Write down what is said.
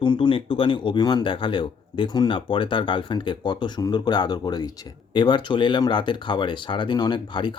টুনটুন একটুখানি অভিমান দেখালেও দেখুন না পরে তার গার্লফ্রেন্ডকে কত সুন্দর করে আদর করে দিচ্ছে। এবার চলে এলাম রাতের খাবারে। সারাদিন অনেক ভারী।